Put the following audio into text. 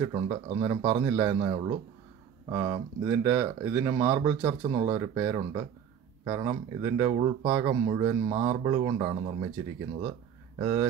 അന്നേരം പറഞ്ഞില്ല എന്നേ ഉള്ളൂ. ഇതിന് മാർബിൾ ചർച്ച് എന്നുള്ള ഒരു പേരുണ്ട്. കാരണം ഇതിന്റെ ഉൾഭാഗം മുഴുവൻ മാർബിൾ കൊണ്ടാണ് നിർമ്മിച്ചിരിക്കുന്നത്.